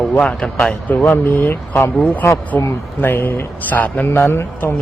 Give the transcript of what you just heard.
ว่ากันไป หรือว่ามีความรู้ครอบคลุมในศาสตร์นั้นๆต้อง